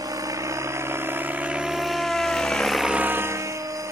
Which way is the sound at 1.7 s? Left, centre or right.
Centre.